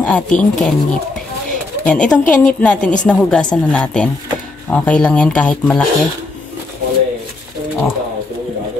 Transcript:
Ating kennip. Yan, itong kennip natin is nahugasan na natin. Okay lang yan kahit malaki. Oh.